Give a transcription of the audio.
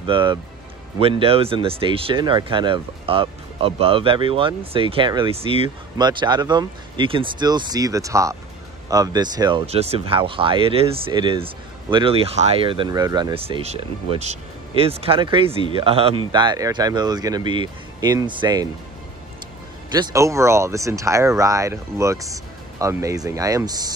The windows in the station are kind of up above everyone, so you can't really see much out of them. You can still see the top of this hill, just of how high it is. It is literally higher than Roadrunner Station, which is kind of crazy. That airtime hill is gonna be insane. Just overall, this entire ride looks amazing. I am